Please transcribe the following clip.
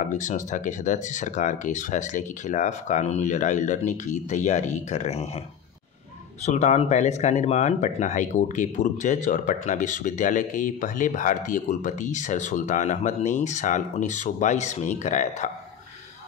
नागरिक संस्था के सदस्य सरकार के इस फैसले के खिलाफ कानूनी लड़ाई लड़ने की तैयारी कर रहे हैं। सुल्तान पैलेस का निर्माण पटना हाईकोर्ट के पूर्व जज और पटना विश्वविद्यालय के पहले भारतीय कुलपति सर सुल्तान अहमद ने साल 1922 में कराया था।